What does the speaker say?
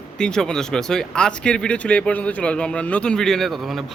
350 করে। সো আজকের ভিডিও ছিল এই পর্যন্ত, চলে আসবো আমরা নতুন ভিডিও নিয়ে। ততক্ষণে।